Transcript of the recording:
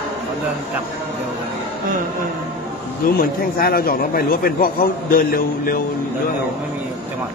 เขาเดินจับเร็วเลย เออเออ ดูเหมือนแข้งซ้ายเราหยอกลงไปหรือว่าเป็นเพราะเขาเดินเร็วเร็ว เดินเร็วไม่มีจังหวะ